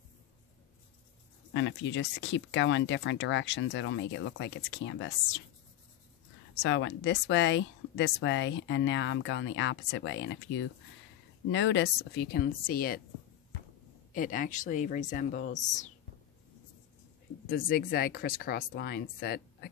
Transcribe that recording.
And if you just keep going different directions, it'll make it look like it's canvased. So I went this way, this way, and now I'm going the opposite way. And if you notice, if you can see it, it actually resembles the zigzag crisscross lines that a